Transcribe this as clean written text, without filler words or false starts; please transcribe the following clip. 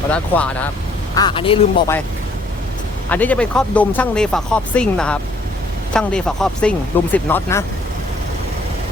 ด้านขวานะครับ อ่ะ อันนี้ลืมบอกไป อันนี้จะเป็นครอบดุมช่างเนฝาครอบซิ่งนะครับ ช่างเนฝาครอบซิ่ง ดุม10น็อตนะ